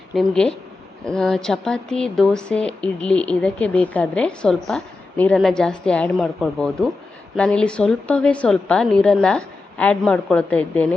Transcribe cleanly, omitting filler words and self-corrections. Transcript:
ನಿಮಗೆ ಚಪಾತಿ, ದೋಸೆ, ಇಡ್ಲಿ ಇದಕ್ಕೆ ಬೇಕಾದರೆ ಸ್ವಲ್ಪ ನೀರನ್ನು ಜಾಸ್ತಿ ಆ್ಯಡ್ ಮಾಡ್ಕೊಳ್ಬೋದು. ನಾನಿಲ್ಲಿ ಸ್ವಲ್ಪವೇ ಸ್ವಲ್ಪ ನೀರನ್ನು ಆ್ಯಡ್ ಮಾಡ್ಕೊಳ್ತಾ ಇದ್ದೇನೆ.